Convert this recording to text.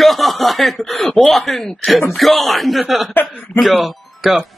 Gone! One! Gone! Go. Go.